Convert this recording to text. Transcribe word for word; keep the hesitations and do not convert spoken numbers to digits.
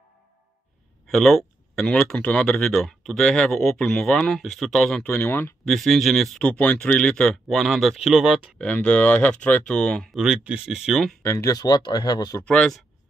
Hello and welcome to another video. Today I have an Opel Movano, it's two thousand twenty-one. This engine is two point three liter, one hundred kilowatt, and uh, I have tried to read this E C U, and guess what? I have a surprise.